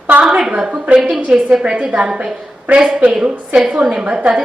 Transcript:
Pamphlet వరకు printing చేసే ప్రతి దానిపై ప్రెస్ పేరు, cell phone number.